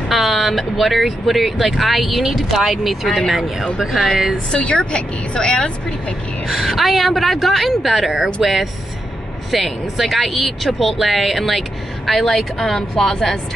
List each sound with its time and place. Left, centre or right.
0.1 s speech: centre
3.3 s speech: centre
4.5 s speech: left
6.4 s a woman's voice: centre